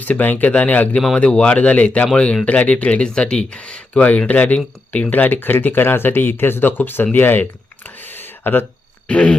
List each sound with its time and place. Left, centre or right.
0.0 s speech: left
5.1 s speech: left
7.9 s a sound: left
9.0 s speech: left